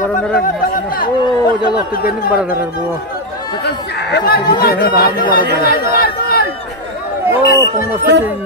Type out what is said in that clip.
Баран эрэр. Оо, дьолох түргэнник баран эрэр буо. Баһаам бара буолар. Оо, помощник.